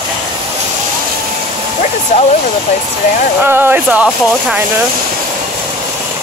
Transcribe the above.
We're just all over the place today, aren't we? Oh, it's awful, kind of.